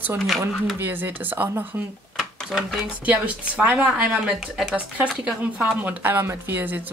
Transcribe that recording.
Und hier unten, wie ihr seht, ist auch noch so ein Ding. Die habe ich zweimal, einmal mit etwas kräftigeren Farben und einmal mit, wie ihr seht, so